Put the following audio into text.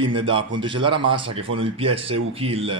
Da Ponticellara Massa, che fanno il PSU Kill.